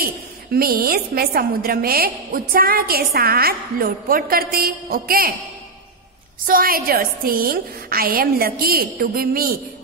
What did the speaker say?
Means मैं समुद्र में उत्साह के साथ लोटपोट करती। Okay, so I just think I am lucky to be me.